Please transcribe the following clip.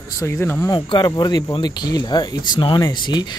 So இது நம்ம உட்கார போகிறது இப்போ வந்து கீழே, இட்ஸ் நான் ஏசி.